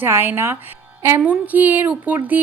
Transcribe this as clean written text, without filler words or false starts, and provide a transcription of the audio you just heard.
যায় না, এমনকি এর উপর দিয়ে।